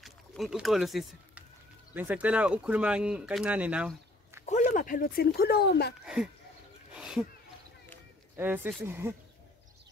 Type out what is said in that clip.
Uxolo sisi. Bengisacela ukukhuluma kancane nawe. Khuluma phela uthini khuluma. Sisi.